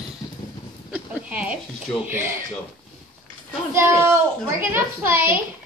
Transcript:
Okay. She's joking, so. So we're gonna play.